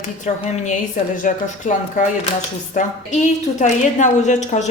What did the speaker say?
I trochę mniej, zależy jaka szklanka, 1/6. I tutaj jedna łyżeczka.